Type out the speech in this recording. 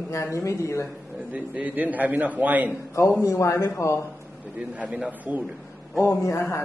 งานนี้ไม่ดีเลย They didn't have enough wine. เขามีไวน์ไม่พอ They didn't have enough food. โอ้มีอาหาร